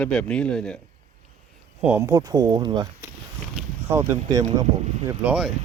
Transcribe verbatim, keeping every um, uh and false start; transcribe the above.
แบบนี้เลยเนี่ย หอมโพดโผเห็นปะ เข้าเต็มๆครับผม เรียบร้อย